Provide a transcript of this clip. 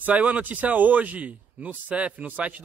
Saiu a notícia hoje no SEF, no site.